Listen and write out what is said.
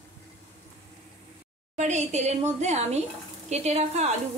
এবারে এই তেলের মধ্যে আমি কেটে রাখা আলু।